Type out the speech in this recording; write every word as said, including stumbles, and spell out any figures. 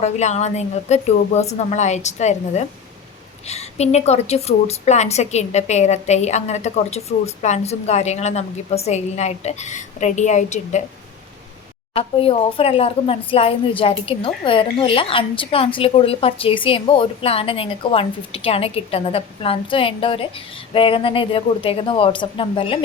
കുറവിലാണ് നിങ്ങൾക്ക് ട്യൂബേഴ്സ് നമ്മൾ അയച്ചു തരുന്നത്. പിന്നെ കുറച്ച് ഫ്രൂട്ട്സ് പ്ലാന്റ്സ് ഒക്കെ ഉണ്ട്. പേരത്തൈ, അങ്ങനത്തെ കുറച്ച് ഫ്രൂട്ട്സ് പ്ലാന്റ്സും കാര്യങ്ങളും നമുക്കിപ്പോൾ സെയിലിനായിട്ട് റെഡി ആയിട്ടുണ്ട്. അപ്പോൾ ഈ ഓഫർ എല്ലാവർക്കും മനസ്സിലായെന്ന് വിചാരിക്കുന്നു. വേറൊന്നുമല്ല, അഞ്ച് പ്ലാന്റ്സിൽ കൂടുതൽ പർച്ചേസ് ചെയ്യുമ്പോൾ ഒരു പ്ലാന്റ് നിങ്ങൾക്ക് വൺ ഫിഫ്റ്റിക്കാണ് കിട്ടുന്നത്. അപ്പോൾ പ്ലാന്റ്സ് വേണ്ടവർ വേഗം തന്നെ ഇതിൽ കൊടുത്തേക്കുന്ന വാട്സപ്പ് നമ്പറിൽ.